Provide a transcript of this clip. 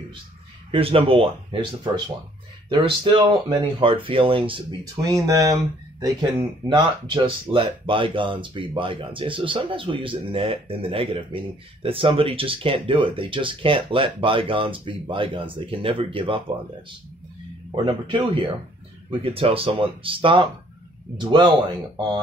Here's number one. Here's the first one. There are still many hard feelings between them. They can not just let bygones be bygones. Yeah, so sometimes we'll use it in the negative, meaning that somebody just can't do it. They just can't let bygones be bygones. They can never give up on this. Or number two here, we could tell someone, stop dwelling on.